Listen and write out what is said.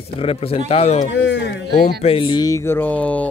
Representado un peligro.